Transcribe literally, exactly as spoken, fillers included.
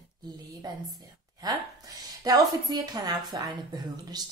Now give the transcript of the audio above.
Lebenswert. Ja? Der Offizier kann auch für eine Behörde stehen.